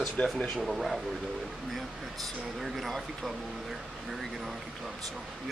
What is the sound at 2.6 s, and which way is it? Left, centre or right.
Speech, centre.